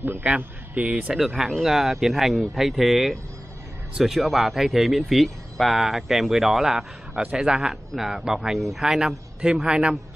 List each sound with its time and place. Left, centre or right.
0.0 s a man's voice: right
0.7 s speech: right
1.1 s a man's voice: centre